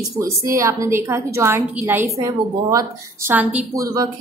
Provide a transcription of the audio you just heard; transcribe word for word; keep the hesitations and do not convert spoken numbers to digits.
इसलिए आपने देखा कि जो आंट की लाइफ है वो बहुत शांतिपूर्वक।